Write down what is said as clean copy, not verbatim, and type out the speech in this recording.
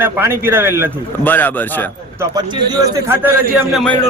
પાણી પીરાવેલ નથી. બરાબર છે. તો 25 દિવસથી ખાતર હજી અમને મળ્યું.